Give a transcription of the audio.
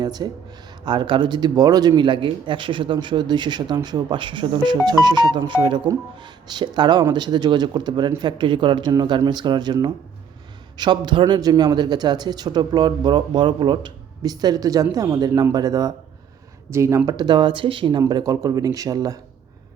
আছে। আর কারো যদি বড় জমি লাগে, 100 শতাংশ, 200 শতাংশ, 500 শতাংশ, 600 শতাংশ এরকম, তারাও আমাদের সাথে যোগাযোগ করতে পারেন। ফ্যাক্টরি করার জন্য, গার্মেন্টস করার জন্য সব ধরনের জমি আমাদের কাছে আছে, ছোট প্লট, বড় বড় প্লট। বিস্তারিত জানতে আমাদের নাম্বারে দেওয়া যেই নাম্বারটা দেওয়া আছে সেই নাম্বারে কল করবেন ইনশাআল্লাহ।